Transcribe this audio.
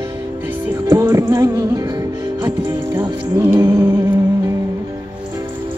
До сих пор на них ответов нет.